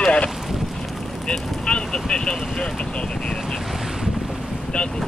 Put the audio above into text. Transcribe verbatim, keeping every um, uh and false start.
There's tons of fish on the surface over here. Just dozens.